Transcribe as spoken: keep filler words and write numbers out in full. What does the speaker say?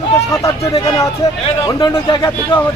সাত আটজন এখানে আছে, অন্যান্য জায়গা থেকেও আমাদের।